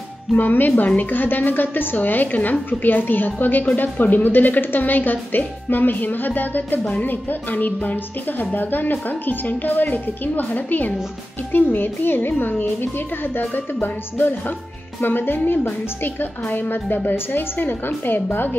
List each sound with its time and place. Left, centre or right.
0.4 s a woman's voice: left